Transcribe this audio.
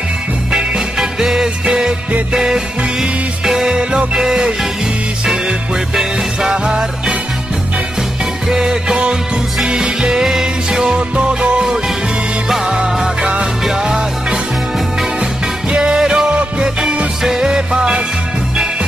Desde que te fuiste lo que hice fue pensar que con tu silencio todo iba a cambiar. Quiero que tú sepas.